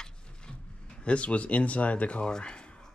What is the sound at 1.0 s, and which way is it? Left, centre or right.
Speech, left.